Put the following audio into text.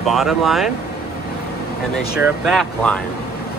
Bottom line, and they share a back line.